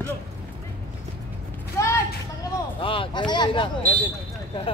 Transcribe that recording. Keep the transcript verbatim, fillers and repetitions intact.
Ah, ganyan din na. Ganyan din.